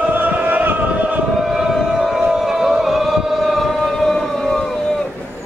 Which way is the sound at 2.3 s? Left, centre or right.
Centre.